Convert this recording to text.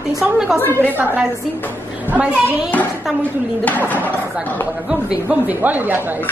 Tem só um negocinho preto atrás assim. Mas, gente, tá muito linda. Vou mostrar pra vocês agora. Vamos ver, vamos ver. Olha ali atrás.